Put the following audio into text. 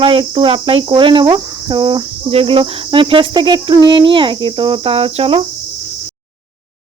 একটু অ্যাপ্লাই করে নেব, তো যেগুলো মানে ফেস থেকে একটু নিয়ে নিয়ে আর কি। তো তা চলো।